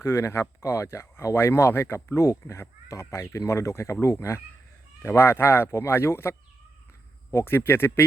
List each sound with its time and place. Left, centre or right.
0.0 s speech: left